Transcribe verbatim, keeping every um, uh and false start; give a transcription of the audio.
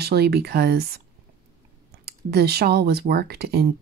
Especially because the shawl was worked in.